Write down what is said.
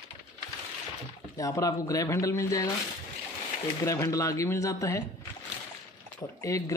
यहाँ पर आपको ग्रैब हैंडल मिल जाएगा, एक ग्रैब हैंडल आगे मिल जाता है और एक।